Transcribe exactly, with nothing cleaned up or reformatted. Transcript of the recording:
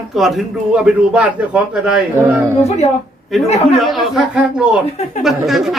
ก่อนถึงดูเอาไปดูบ้านเจ้าของก็ได้ เออ ดูผู้เดียว ไปดูผู้เดียวเอาคักๆโลดมัน